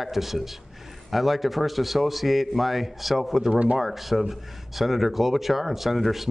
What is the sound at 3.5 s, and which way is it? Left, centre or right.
Speech, right.